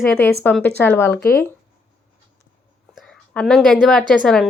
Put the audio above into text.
అయితే వేసి పంపించాలి వాళ్ళకి. అన్నం గంజి వార్చేసానండి.